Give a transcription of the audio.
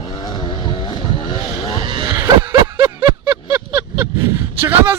Çıkamaz.